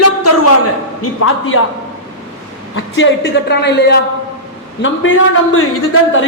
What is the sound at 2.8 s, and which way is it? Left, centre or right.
Speech, left.